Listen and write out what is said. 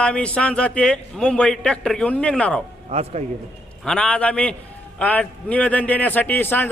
आम्ही सांजा ते मुंबई ट्रॅक्टर घेऊन निघणार आहोत. आज काय गेलं? आणि आज आम्ही निवेदन देण्यासाठी सांजा.